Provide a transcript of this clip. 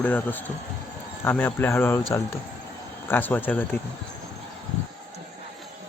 पुढे जात असतो. आम्ही आपल्या हळूहळू चालतो कासवाच्या गतीने.